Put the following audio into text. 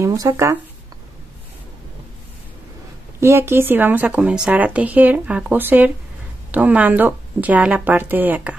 Tenemos acá. Y aquí sí vamos a comenzar a tejer, a coser, tomando ya la parte de acá.